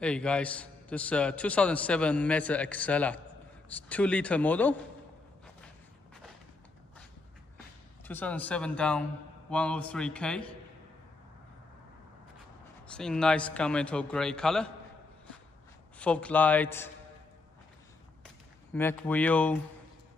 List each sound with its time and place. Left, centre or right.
0.0 s a man's voice: centre
8.0 s a man's voice: centre
12.8 s a man's voice: centre
16.0 s a man's voice: centre
18.2 s a sound: centre